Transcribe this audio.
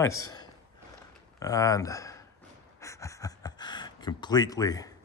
Nice. And completely